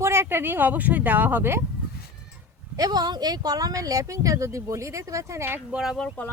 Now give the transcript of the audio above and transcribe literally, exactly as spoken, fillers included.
উপরে একটা রিং অবশ্যই দেওয়া হবে। এবং এই কলামের ল্যাপিংটা যদি বলি, দেখতে পাচ্ছেন এক বরাবর কলাম।